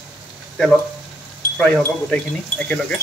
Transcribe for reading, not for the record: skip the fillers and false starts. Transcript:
তেলত ফ্ৰাই হ'ব গোটেইখিনি একেলগে।